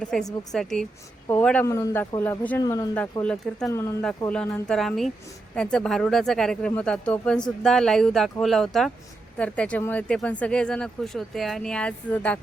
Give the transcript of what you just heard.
फेसबुकसाठी पोवाडा म्हणून दाखवला, भजन म्हणून दाखवलं, कीर्तन म्हणून दाखवलं. नंतर आम्ही त्यांचा भारुडाचा कार्यक्रम होता, तो पण सुद्धा लाईव्ह दाखवला होता. तर त्याच्यामुळे ते पण सगळेजण खुश होते आणि आज.